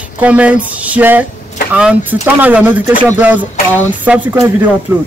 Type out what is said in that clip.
Comment, share, and to turn on your notification bells on subsequent video uploads.